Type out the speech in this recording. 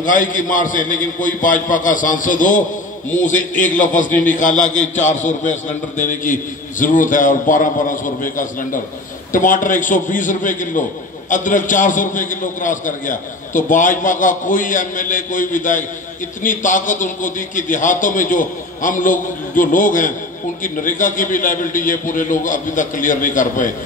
महंगाई की मार से, लेकिन कोई भाजपा का सांसद हो मुंह से एक लफ्ज नहीं निकाला कि 400 रुपये सिलेंडर देने की जरूरत है और 1200-1200 रुपये का सिलेंडर, टमाटर 120 रुपये किलो, अदरक 400 रुपये किलो क्रॉस कर गया। तो भाजपा का कोई एमएलए, कोई विधायक, इतनी ताकत उनको दी कि देहातों में जो हम लोग, जो लोग हैं, उनकी नरेगा की भी लाइबिलिटी ये पूरे लोग अभी तक क्लियर नहीं कर पाए।